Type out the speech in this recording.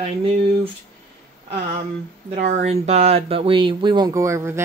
I moved that are in bud, but we won't go over